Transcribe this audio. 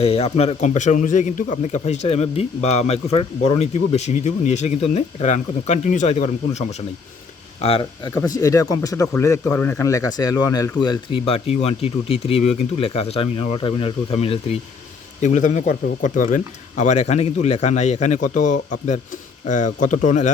আপনার কম্প্রেসার অনুযায়ী কিন্তু আপনি ক্যাপাসিটার এমএফডি বা মাইক্রোফারাড বড় নিতে হবে, বেশি নিতে হবে, নিয়ে এসে কিন্তু আপনি এটা রান করতে কন্টিনিউ চালাতে পারবেন, কোনো সমস্যা নেই। আর এটা কম্প্রেসারটা খুললে দেখতে পারবেন এখানে লেখা আছে L1, L2, L3 বা T1, T2, T3 এভাবে কিন্তু লেখা আছে, terminal 1, terminal 2, terminal 3, এগুলোতে আপনি করতে পারবেন। আবার এখানে কিন্তু লেখা নাই এখানে কত আপনার কত টন।